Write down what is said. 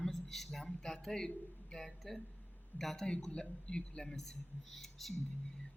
İşlem data yüklemesi. Şimdi.